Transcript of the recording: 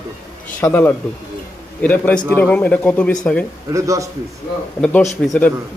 সাদা লাড্ডু। এটা প্রাইস কিরকম? এটা কত পিস থাকে? এটা 10 পিস। এটা 10 পিস। এটা।